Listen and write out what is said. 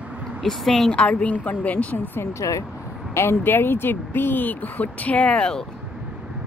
It's saying Irving Convention Center, and there is a big hotel.